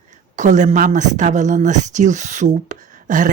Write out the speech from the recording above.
Коли мама ставила на стіл суп,